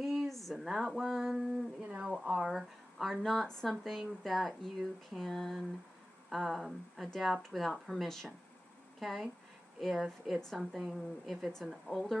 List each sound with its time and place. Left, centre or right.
0.0 s a sound: centre
0.6 s speech: centre
1.8 s speech: right; by 12.2 s centre